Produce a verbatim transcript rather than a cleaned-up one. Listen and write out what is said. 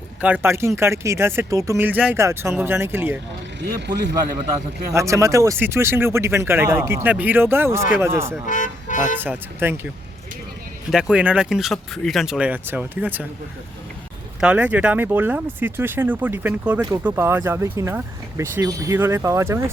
Car parking करके इधर से टोटो मिल जाएगा संगम जाने के लिए? ये पुलिस वाले बता सकते हैं। अच्छा, मतलब वो सिचुएशन के ऊपर डिपेंड करेगा, कितना भीड़ होगा उसके वजह से। আচ্ছা আচ্ছা, thank you. দেখো, এনারা কিন্তু সব রিটার্ন চলে যাচ্ছে আবার, ঠিক আছে? তাহলে যেটা আমি বললাম, সিচুয়েশনের উপর ডিপেন্ড করবে টোটো পাওয়া যাবে কি না। বেশি ভিড় হলে পাওয়া যাবে না।